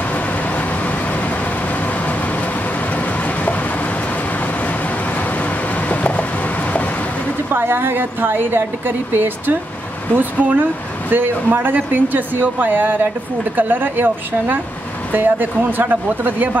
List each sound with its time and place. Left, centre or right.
0.1 s vehicle: left
2.9 s vehicle: left
4.6 s a sound: left
7.5 s a woman's voice: right